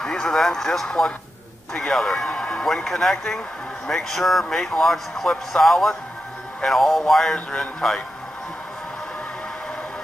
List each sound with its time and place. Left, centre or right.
0.0 s speech: centre
6.6 s music: centre
7.5 s speech: centre